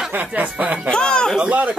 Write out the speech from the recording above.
That's funny. A lot of